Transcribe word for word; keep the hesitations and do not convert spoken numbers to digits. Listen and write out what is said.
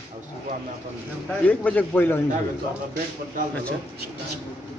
एक बजे के पहले ही भइल। अच्छा।